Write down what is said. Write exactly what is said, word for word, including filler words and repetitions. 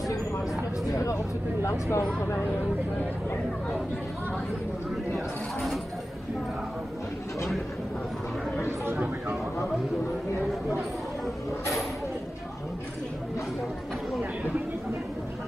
Sturen of ze kunnen langskomen bij.